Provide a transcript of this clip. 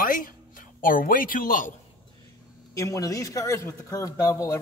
High or way too low. In one of these cars with the curved bevel,